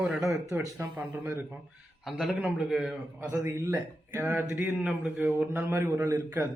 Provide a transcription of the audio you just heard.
ஒரு இடம் எடுத்து வச்சு தான் பண்ணுற மாதிரி இருக்கும். அந்த அளவுக்கு நம்மளுக்கு வசதி இல்லை. ஏன்னா திடீர்னு நம்மளுக்கு ஒரு நாள் மாதிரி ஒரு நாள் இருக்காது.